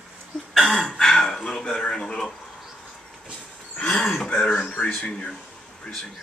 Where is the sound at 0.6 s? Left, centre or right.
Centre.